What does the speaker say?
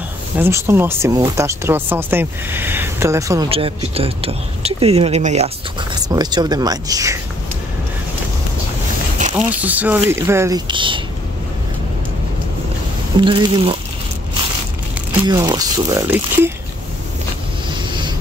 Ne znam što nosim ovu tašu, treba samo stavim telefon u džep i to je to. Čekaj da vidim jel ima jastuka kad smo već ovde manjih. Ovo su sve ovi veliki. Da vidimo. I ovo su veliki.